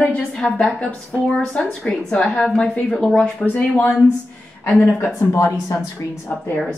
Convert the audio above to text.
I just have backups for sunscreen. So I have my favorite La Roche-Posay ones, and then I've got some body sunscreens up there as